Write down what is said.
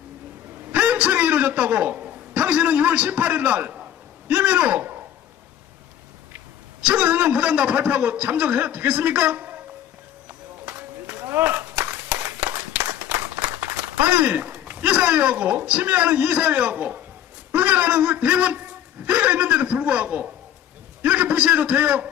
해임청이 이루어졌다고 당신은 6월 18일 날 임의로 시군선정 못한다 발표하고 잠적해도 되겠습니까? 아니, 이사회하고 심의하는 이사회하고 의결하는 대의원 회의가 있는데도 불구하고 이렇게 무시해도 돼요?